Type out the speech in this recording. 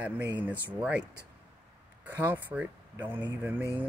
Mean it's right. Comfort don't even mean